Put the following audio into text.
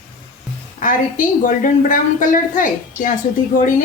આ રીતે golden brown colour થાય ત્યાં સુધી ગોળીને.